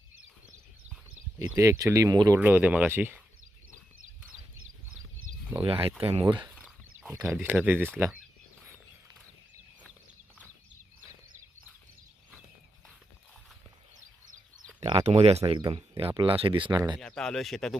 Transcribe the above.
इथे ॲक्च्युली मोर ओरडले होते मगाशी. बघूया आहेत काय मोर, एखादा दिसला ते दिसला. ते आतमध्ये असणार एकदम, ते आपल्याला असे दिसणार नाही. आता आलोय शेतातून.